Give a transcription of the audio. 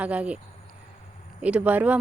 ಹಾಗಾಗಿ ಇದು ಬರುವ.